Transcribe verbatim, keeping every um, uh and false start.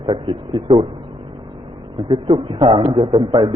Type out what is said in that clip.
ฐกิจที่สุด คือทุกอย่างมันจะเป็นไป